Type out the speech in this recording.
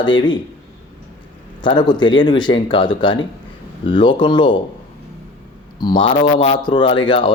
దేవి తనకు తెలియని విషయం కాదు, కానీ లోకంలో మానవ మాతృరాలిగా.